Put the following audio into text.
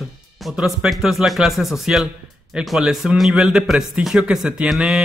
Otro aspecto es la clase social, el cual es un nivel de prestigio que se tiene.